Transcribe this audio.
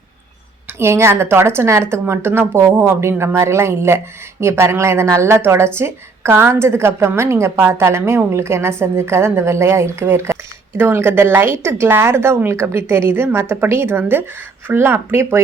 ஏங்க அந்த தொடச்ச நேரத்துக்கு மட்டும்தான் போகும் அப்படின்ற மாதிரிலாம் இல்லை. இங்கே பாருங்களேன், இதை நல்லா தொடச்சி காஞ்சதுக்கு அப்புறமா நீங்கள் பார்த்தாலுமே உங்களுக்கு என்ன செஞ்சிருக்காது, அந்த வெள்ளையாக இருக்கவே இருக்காது. இது உங்களுக்கு அந்த லைட்டு கிளார் தான் உங்களுக்கு அப்படி தெரியுது. மற்றபடி இது வந்து ஃபுல்லாக அப்படியே போய்.